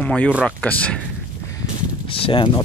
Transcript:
Oma jurrakas. See on.